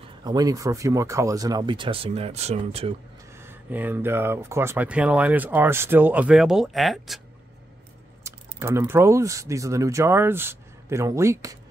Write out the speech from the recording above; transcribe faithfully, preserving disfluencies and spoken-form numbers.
I'm waiting for a few more colors, and I'll be testing that soon too. And uh, of course, my panel liners are still available at Gundam Pros. These are the new jars. They don't leak.